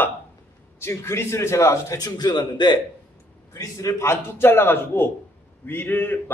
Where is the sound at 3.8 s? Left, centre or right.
Left.